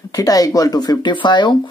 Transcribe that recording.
Theta equal to 55.